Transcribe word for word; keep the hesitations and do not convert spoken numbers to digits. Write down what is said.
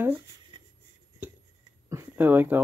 I like that.